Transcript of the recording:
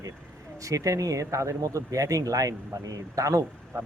সেটা নিয়ে তাদের মতো ব্যাটিং লাইন মানে দানব।